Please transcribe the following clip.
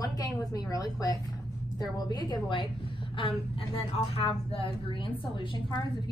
One game with me really quick. There will be a giveaway. And then I'll have the green solution cards. If